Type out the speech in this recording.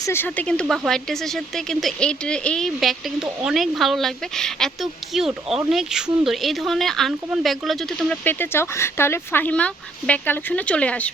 সাথে কিন্তু বা হোয়াইট ড্রেসের সাথে কিন্তু এই ব্যাগটা কিন্তু অনেক ভালো লাগবে। এত কিউট, অনেক সুন্দর। এই ধরনের আনকমন ব্যাগগুলো যদি তোমরা পেতে চাও তাহলে ফাহিমা ব্যাগ কালেকশনে চলে আসবে।